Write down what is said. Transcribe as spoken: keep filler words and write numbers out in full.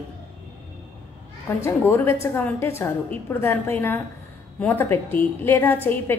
కొంచెం గోరువెచ్చగా ఉంటే చాలు. ఇప్పుడు దానిపైన మూత పెట్టి లేదా చెయ్యి పెట్టి.